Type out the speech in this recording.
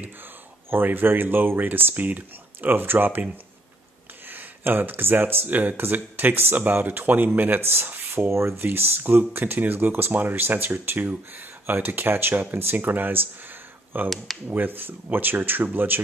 Or a very low rate of speed of dropping, because it takes about 20 minutes for the continuous glucose monitor sensor to catch up and synchronize with what your true blood sugar.